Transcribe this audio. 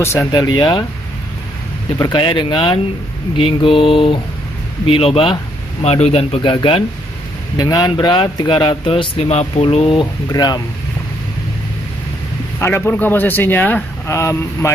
Centella diperkaya dengan ginkgo biloba, madu dan pegagan dengan berat 350 gram. Adapun komposisinya,